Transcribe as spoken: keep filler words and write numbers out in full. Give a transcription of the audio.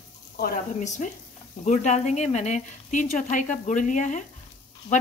और अब हम इसमें गुड़ डाल देंगे। मैंने तीन चौथाई कप गुड़ लिया है।